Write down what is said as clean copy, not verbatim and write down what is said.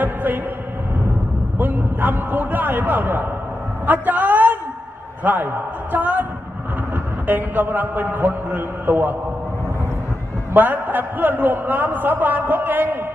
สิงห์ มึงจำกูได้เปล่าเนี่ย อาจารย์ ใคร อาจารย์ เองกำลังเป็นคนลืมตัว แม้แต่เพื่อนร่วมน้ำสาบานของเอง